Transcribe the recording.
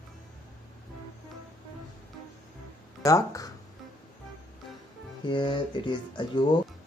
Duck. Here it is a yolk.